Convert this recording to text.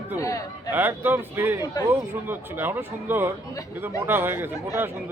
একদম স্লিম, খুব সুন্দর ছিল, এখনো সুন্দর, কিন্তু মোটা হয়ে গেছে, মোটা সুন্দর।